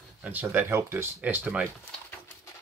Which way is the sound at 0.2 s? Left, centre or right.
Right.